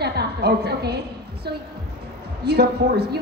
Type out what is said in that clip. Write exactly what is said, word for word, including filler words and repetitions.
Step afterwards. Okay. Okay. So you Step four is you.